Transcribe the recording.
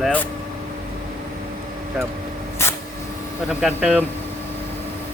แล้ว ครับ ก็ทำการเติม